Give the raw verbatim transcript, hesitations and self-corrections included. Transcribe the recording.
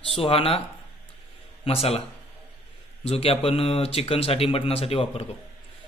सुहाना मसाला, जो की आपण चिकनसाठी, मटणासाठी वापरतो.